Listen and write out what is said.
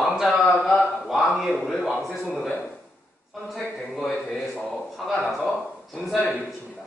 왕자가 왕위에 오를 왕세손으로 선택된 거에 대해서 화가 나서 군사를 일으킵니다.